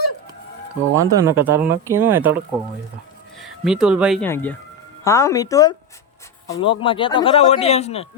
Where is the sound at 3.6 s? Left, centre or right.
Centre.